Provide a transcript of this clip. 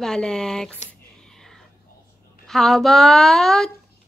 Alex. How about?